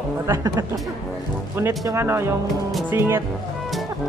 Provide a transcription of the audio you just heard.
Punit yung ano, yung singit.